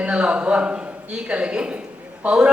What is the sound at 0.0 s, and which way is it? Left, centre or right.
A man's voice, right.